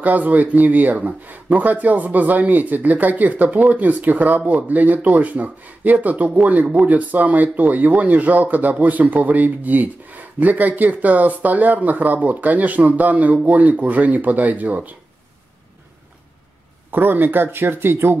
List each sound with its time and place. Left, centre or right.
0.0 s speech: right
16.9 s speech: right